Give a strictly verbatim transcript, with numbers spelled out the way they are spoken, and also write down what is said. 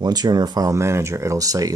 Once you're in your file manager, it'll say